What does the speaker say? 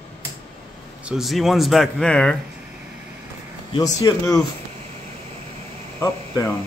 So Z1's back there. You'll see it move up, down.